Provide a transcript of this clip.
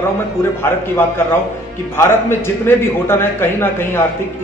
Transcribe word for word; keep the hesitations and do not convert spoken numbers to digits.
रहा हूं, मैं पूरे भारत की बात कर रहा हूं कि भारत में जितने भी होटल हैं कहीं ना कहीं आर्थिक।